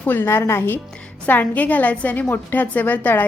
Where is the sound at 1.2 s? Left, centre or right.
Left.